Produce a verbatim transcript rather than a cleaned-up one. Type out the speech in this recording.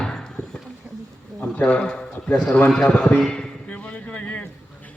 आमच्या आपल्या सर्वांच्या भाभी.